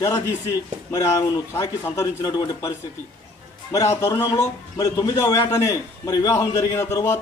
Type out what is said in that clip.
చేరదీసి మరి ఆమెను సాకి సంతరించినటువంటి పరిస్థితి. మరి ఆ తరుణంలో మరి 9వ ఏటనే మరి వివాహం జరిగిన తరువాత.